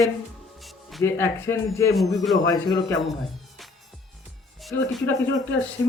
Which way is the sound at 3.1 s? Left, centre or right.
Centre.